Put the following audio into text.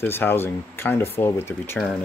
This housing kind of full with the return.